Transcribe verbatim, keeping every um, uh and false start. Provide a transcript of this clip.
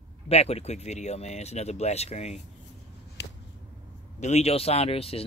Back with a quick video, man. It's another black screen. Billy Joe Saunders is